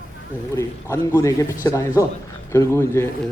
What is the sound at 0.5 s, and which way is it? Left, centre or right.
A man's voice, centre.